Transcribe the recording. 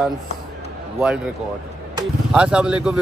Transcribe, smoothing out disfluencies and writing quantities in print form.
World record. अस्सलाम वालेकुम।